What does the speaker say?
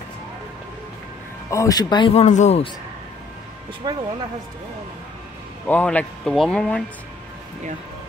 Oh, we should buy one of those. We should buy the one that has dual on it. Oh, like the Walmart ones? Yeah.